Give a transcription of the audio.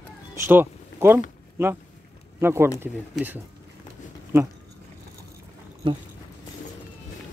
Что? Корм? На. На корм тебе. Иди сюда. На. На.